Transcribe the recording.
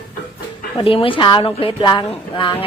พอดีเมื่อเช้าน้องเพชรล้าง